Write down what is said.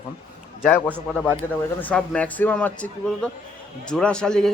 এখন। যাই হোক, ওসব কথা বাদ দিয়ে দেখো, এখানে সব ম্যাক্সিমাম হচ্ছে কী বলতো, জোড়া শালিক।